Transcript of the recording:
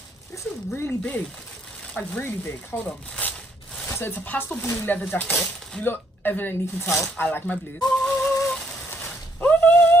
This is really big, like really big. Hold on. So it's a pastel blue leather jacket. You look, evidently you can tell I like my blues. Oh, oh.